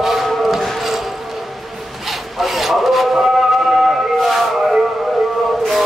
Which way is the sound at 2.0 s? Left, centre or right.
Centre.